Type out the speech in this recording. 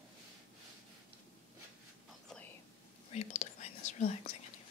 Hopefully, we're able to find this relaxing anyway.